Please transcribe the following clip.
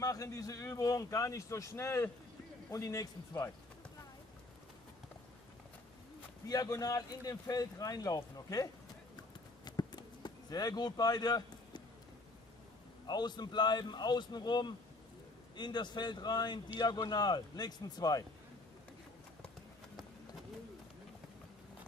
Machen diese Übung gar nicht so schnell. Und die nächsten zwei. Diagonal in dem Feld reinlaufen, okay? Sehr gut, beide. Außen bleiben, außen rum, in das Feld rein, diagonal. Nächsten zwei.